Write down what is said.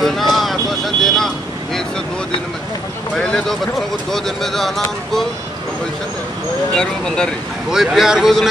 आश्वासन देना 1 से 2 दिन में, पहले दो बच्चों को 2 दिन में जो है ना उनको कंपल्शन देना। कोई प्यार को।